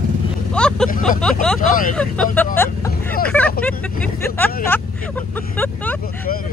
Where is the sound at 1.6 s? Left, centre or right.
Left.